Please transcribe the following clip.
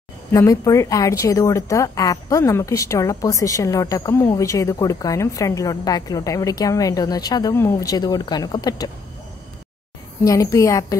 നമ്മിപ്പോൾ add ചെയ്ത് കൊടുത്ത app നമുക്ക് ഇഷ്ടമുള്ള പൊസിഷനിലോട്ടൊക്കെ മൂവ് ചെയ്ത് കൊടുക്കാനും ഫ്രണ്ടിലോട്ട് ബാക്കിലോട്ട് എവിടേക്കാണ് വേണ്ടതെന്ന് വെച്ചാൽ അത് മൂവ് ചെയ്ത് കൊടുക്കാനൊക്കെ പറ്റും. ഞാനിപ്പോൾ ഈ ആപ്പിൽ